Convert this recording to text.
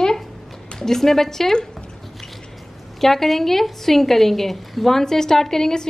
जिसमें बच्चे क्या करेंगे, स्विंग करेंगे। 1 से स्टार्ट करेंगे।